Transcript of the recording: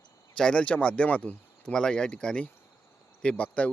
चॅनलच्या माध्यमातून तुम्हाला या ठिकाणी ते बघता येऊ.